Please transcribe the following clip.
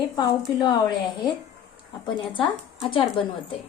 हे पाव किलो आवळे आहेत. आपण याचा आचार बनवते.